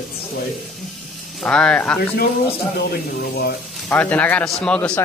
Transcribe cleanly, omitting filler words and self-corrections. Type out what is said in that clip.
Like, Alright. There's no rules to building the robot. Alright, then I gotta smuggle something.